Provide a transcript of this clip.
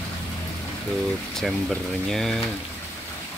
Untuk chambernya.